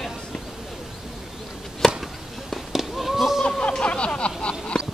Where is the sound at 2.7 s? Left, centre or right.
Centre.